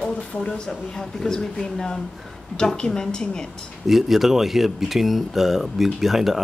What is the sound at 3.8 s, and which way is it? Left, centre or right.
Speech, centre.